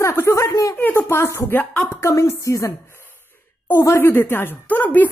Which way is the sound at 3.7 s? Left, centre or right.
Left.